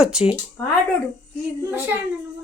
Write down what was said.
వచ్చಿ. ಪಾಡೋಡು.